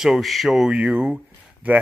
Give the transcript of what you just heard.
Also show you the